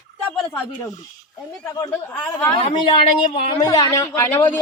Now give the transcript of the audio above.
ഇഷ്ടംപോലെ സൗകര്യമുണ്ട്. എന്നിട്ട് കൊണ്ട് ആളെ ഫാമിലാണെങ്കിൽ ഫാമിൽ അനവധി.